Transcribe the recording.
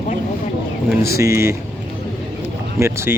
14,000 เมตร